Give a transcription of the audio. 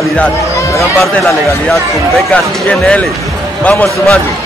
Hagan parte de la legalidad con becas INL. Vamos sumando.